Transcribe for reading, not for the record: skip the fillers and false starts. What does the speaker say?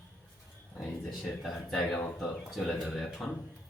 এই যে সে তার জায়গা মতো চলে যাবে এখন।